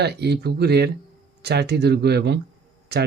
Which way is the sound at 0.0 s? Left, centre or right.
Right.